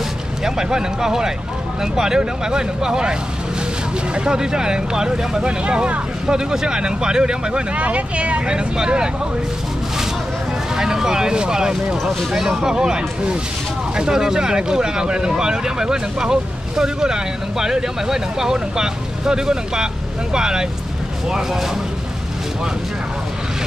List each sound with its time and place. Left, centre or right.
0.4 s speech: centre
7.7 s speech: right; by 9.1 s centre
10.8 s speech: centre
12.0 s speech: centre